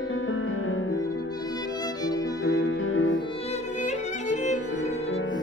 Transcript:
(no speech)